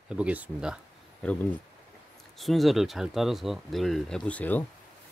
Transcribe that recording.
해보겠습니다. 여러분 순서를 잘 따라서 늘 해보세요.